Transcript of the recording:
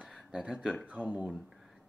แต่ถ้าเกิดข้อมูล